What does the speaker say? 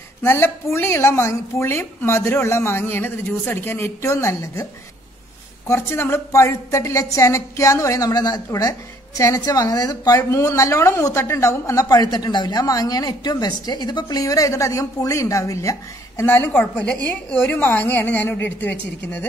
നല്ല പുളിയുള്ള മാങ്ങ, പുളിയും മധുരമുള്ള മാങ്ങയാണ് ഇത് ജ്യൂസ് അടിക്കാൻ ഏറ്റവും നല്ലത്. കുറച്ച് നമ്മൾ പഴുത്തട്ടില്ല ചെനക്ക എന്ന് പറയും നമ്മുടെ ഇവിടെ ചെനച്ച മാങ്ങ. അതായത് നല്ലോണം മൂത്തട്ടുണ്ടാവും, എന്നാൽ പഴുത്തിട്ടുണ്ടാവില്ല. ആ മാങ്ങയാണ് ഏറ്റവും ബെസ്റ്റ്. ഇതിപ്പോൾ പുളിയൂരായതുകൊണ്ട് അധികം പുളി ഉണ്ടാവില്ല, എന്നാലും കുഴപ്പമില്ല. ഈ ഒരു മാങ്ങയാണ് ഞാനിവിടെ എടുത്തു വെച്ചിരിക്കുന്നത്.